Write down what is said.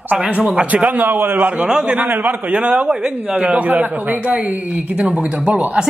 Se vayan sumando. Achicando agua del barco, ¿no? Tienen el barco lleno de agua y venga. Que cojan las cobicas y quiten un poquito el polvo. Así.